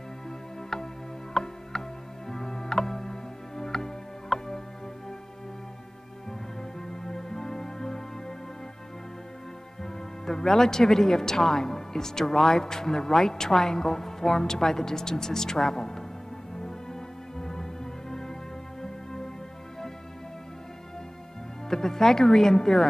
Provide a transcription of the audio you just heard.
The relativity of time is derived from the right triangle formed by the distances traveled. The Pythagorean theorem.